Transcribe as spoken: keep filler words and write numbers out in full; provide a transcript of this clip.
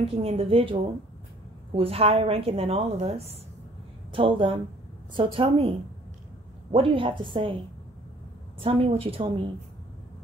Individual who was higher ranking than all of us told them, so tell me, what do you have to say? Tell me what you told me.